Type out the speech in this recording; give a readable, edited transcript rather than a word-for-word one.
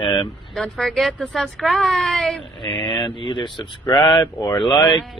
Don't forget to subscribe. And either subscribe or like.